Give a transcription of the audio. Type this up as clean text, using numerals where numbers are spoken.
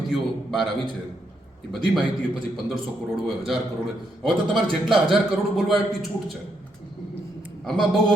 માહિતીઓ બહાર આવી છે. એ બધી માહિતીઓ પછી 1500 કરોડ હોય, 1000 કરોડ હોય, હવે તો તમારે જેટલા હજાર કરોડ બોલવા એટલી છૂટ છે. આમાં બહુ.